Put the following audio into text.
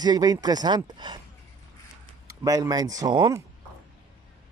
Ist ja interessant, weil mein Sohn,